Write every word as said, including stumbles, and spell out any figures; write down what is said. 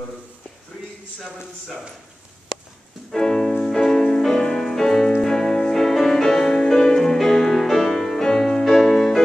Three seven seven.